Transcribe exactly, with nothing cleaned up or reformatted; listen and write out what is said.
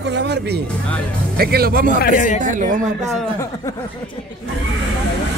Con la Barbie. Es que lo vamos a presentar, lo vamos a presentar.